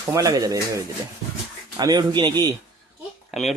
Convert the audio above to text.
সময় লাগে যাবে এভাবে দিলে। আমিও ঢুকি নাকি? আমিও।